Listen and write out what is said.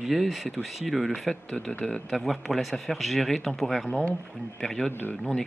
C'est aussi le fait d'avoir pour la SAFER géré temporairement, pour une période non